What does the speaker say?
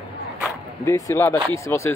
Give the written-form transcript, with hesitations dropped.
Desse lado aqui, se vocês